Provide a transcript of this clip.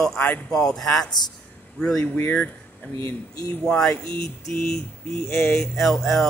Eyebald hats. Really weird. I mean, Eyedball.